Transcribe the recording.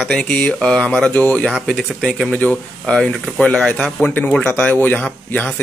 हैं कि हमारा जो यहाँ पे देख सकते हैं कि हमने जो इंडक्टर कॉइल लगाया था 110 वोल्ट आता है, वो यहाँ से।